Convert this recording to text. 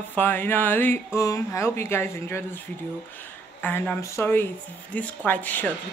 Finally home. I hope you guys enjoyed this video, and I'm sorry it's this quite short.